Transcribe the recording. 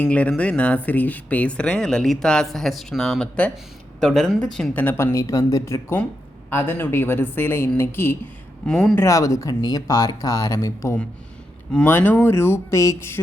இருந்து நான் சிரீஷ் பேசுகிறேன். லலிதா சஹஸ்ரநாமத்தை தொடர்ந்து சிந்தனை பண்ணிட்டு வந்துட்டுருக்கோம். அதனுடைய வரிசையில் இன்னைக்கு மூன்றாவது கண்ணியை பார்க்க ஆரம்பிப்போம். மனோரூபேக்ஷு.